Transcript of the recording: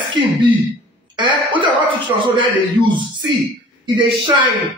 Skin be. Eh? What I want teach you so that they use. See, e dey shine.